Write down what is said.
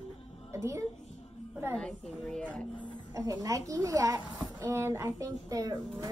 Adidas? What are they? Nike React. Okay, Nike React, and I think they're